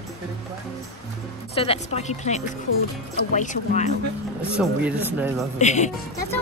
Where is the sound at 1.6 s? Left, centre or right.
Centre.